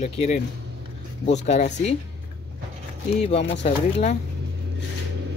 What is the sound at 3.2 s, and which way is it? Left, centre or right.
Speech, left.